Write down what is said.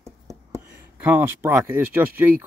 Car sprocket. It's just G.